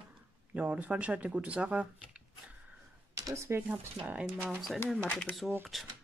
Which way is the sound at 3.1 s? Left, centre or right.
Right.